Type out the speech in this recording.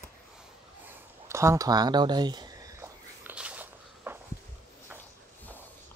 Thoang thoảng đâu đây.